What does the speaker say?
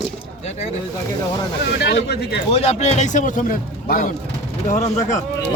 ওই আপনি এটা হিসাব প্রথম। এটা হরান জায়গা।